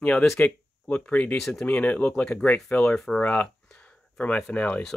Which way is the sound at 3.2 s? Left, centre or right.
Left.